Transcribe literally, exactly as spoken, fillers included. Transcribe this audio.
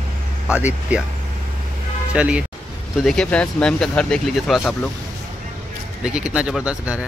आदित्य। चलिए तो देखिए फ्रेंड्स, मैम का घर देख लीजिए थोड़ा सा आप लोग, देखिए कितना ज़बरदस्त घर है।